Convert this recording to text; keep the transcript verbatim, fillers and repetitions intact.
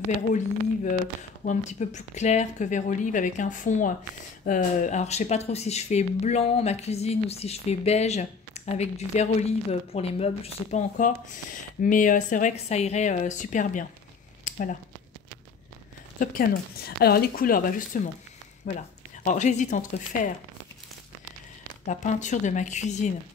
Vert olive euh, ou un petit peu plus clair que vert olive avec un fond. Euh, alors je sais pas trop si je fais blanc ma cuisine ou si je fais beige avec du vert olive pour les meubles, je sais pas encore. Mais euh, c'est vrai que ça irait euh, super bien. Voilà. Top canon. Alors les couleurs, bah justement, voilà. Alors j'hésite entre faire la peinture de ma cuisine.